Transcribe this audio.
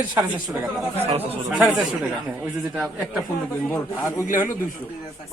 450 টাকা দাম। 450 টাকা, হ্যাঁ। ওই যে যেটা একটা ফুল দেখবেন বড়টা, আর ওইগুলো হলো 200।